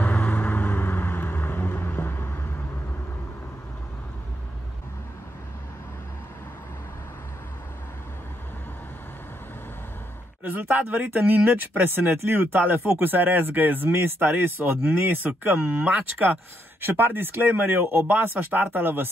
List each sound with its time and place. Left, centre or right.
0.0 s vehicle: left
10.4 s speech: right